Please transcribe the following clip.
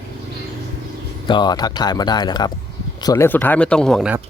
ก็ทักทายมาได้นะครับ ส่วนเล่มสุดท้ายไม่ต้องห่วงนะครับ